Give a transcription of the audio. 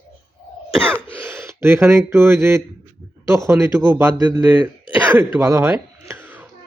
তো এখানে একটু ওই যে তখন এটুকু বাদ দিয়ে দিলে একটু ভালো হয়।